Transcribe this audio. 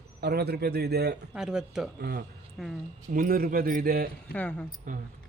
60 ರೂಪಾಯಿದು ಇದೆ. 60. ಹಾಂ. 300 ರೂಪಾಯಿದು ಇದೆ. ಹಾಂ ಹಾಂ. ಹಾಂ.